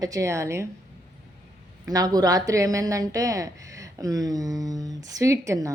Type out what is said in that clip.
చేయాలి. నాకు రాత్రి ఏమైందంటే స్వీట్ తిన్నాను.